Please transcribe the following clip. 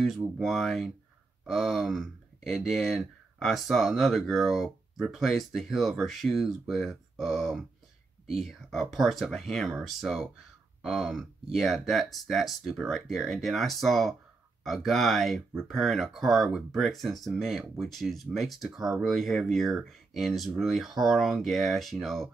With wine. And then I saw another girl replace the heel of her shoes with the parts of a hammer. So yeah, that's stupid right there. And then I saw a guy repairing a car with bricks and cement, which makes the car really heavier and is really hard on gas. You know.